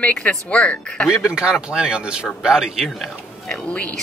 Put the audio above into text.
Make this work. We've been kind of planning on this for about a year now. At least.